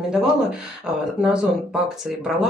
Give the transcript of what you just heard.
Рекомендовала, на Озон по акции брала.